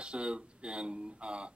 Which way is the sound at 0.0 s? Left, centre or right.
Right.